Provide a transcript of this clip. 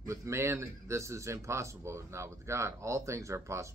With man, this is impossible, not with God. All things are possible.